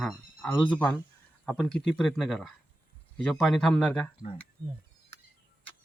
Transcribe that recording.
हां, आळूचं पान आपण किती प्रयत्न करा, ह्याच्यावर पाणी थांबणार का? नाही.